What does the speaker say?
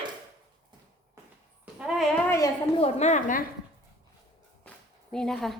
เอ้ยเอ้ยอย่าสำรวจมากนะ นี่นะคะ